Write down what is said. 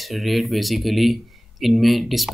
Rate basically इनमें।